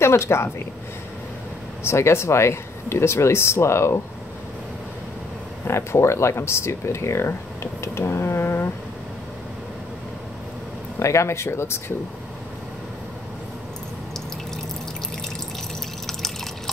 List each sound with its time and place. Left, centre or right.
0.0 s speech: left
1.8 s speech: left
5.7 s speech: left
11.0 s speech: left
16.1 s drip: centre